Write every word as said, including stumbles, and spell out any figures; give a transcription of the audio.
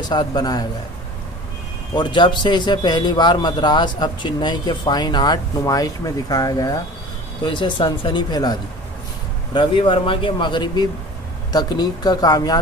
साथ बनाया गया और जब से इसे पहली बार मद्रास, अब चेन्नई के फ़ाइन आर्ट नुमाइश में दिखाया गया तो इसे सनसनी फैला दी। रवि वर्मा के मगरबी तकनीक का कामयाब।